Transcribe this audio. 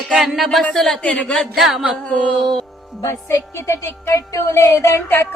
కన్న బస్సుల తిరగద్దామక్కు. బస్ ఎక్కితే టిక్కెట్టు లేదంట.